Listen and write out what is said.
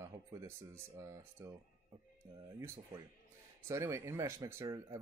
Hopefully this is still useful for you. So anyway, in Meshmixer, I've